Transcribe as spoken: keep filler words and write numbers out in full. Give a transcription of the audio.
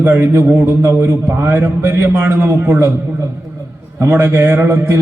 കഴിഞ്ഞുകൂടുന്ന ഒരു പാരമ്പര്യമാണ് നമുക്കുള്ളത്. നമ്മുടെ കേരളത്തിൽ.